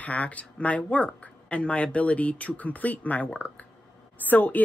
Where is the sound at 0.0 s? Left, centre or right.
Left.